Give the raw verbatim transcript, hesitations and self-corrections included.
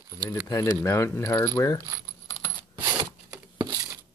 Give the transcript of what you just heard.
From Independent Mountain Hardwear.